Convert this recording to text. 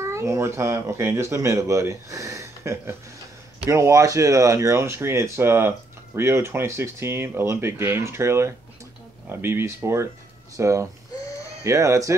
One more time. Okay, in just a minute, buddy. If you want to watch it on your own screen, it's Rio 2016 Olympic Games trailer on BBSport. So, yeah, that's it.